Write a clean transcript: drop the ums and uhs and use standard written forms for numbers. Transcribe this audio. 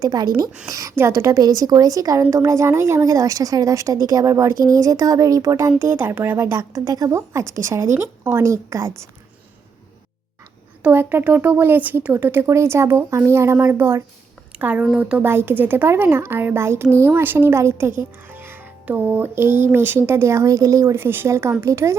পারিনি, যতটা পেরেছি করেছি। কারণ তোমরা জানোই যে আমাকে 10টা 10:30টার দিকে আবার বরকে নিয়ে যেতে হবে রিপোর্ট আনতে, তারপর আবার ডাক্তার দেখাবো। আজকে সারাদিনই অনেক কাজ। তো একটা টোটো বলেছি, টোটোতে করেই যাব আমি আর আমার বর, কারণ ও তো বাইকে যেতে পারবে না, আর বাইক নিয়েও আসেনি বাড়ির থেকে। তো এই মেশিনটা দেওয়া হয়ে গেলেই ওর ফেসিয়াল কমপ্লিট হয়ে যাবে।